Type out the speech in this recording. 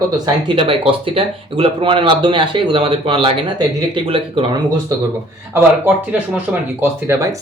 কত? Sine theta by cos theta. এগুলো প্রমাণের মাধ্যমে আসে, এগুলো আমাদের প্রমাণ লাগে না, তাই ডিরেক্ট এগুলো কি করবো আমরা মুখস্থ করবো। আবার কট থিটা সমান সমান কি? Cos theta by.